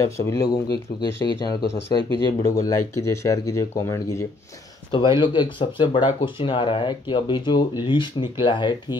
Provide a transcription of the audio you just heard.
आप सभी लोगों को एक रिक्वेस्ट है कि चैनल को सब्सक्राइब कीजिए, वीडियो को लाइक कीजिए, शेयर कीजिए, कमेंट कीजिए। तो भाई लोग, एक सबसे बड़ा क्वेश्चन आ रहा है कि अभी जो लिस्ट निकला है, ठीक।